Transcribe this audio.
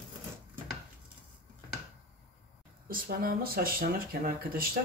Ispanağımız haşlanırken arkadaşlar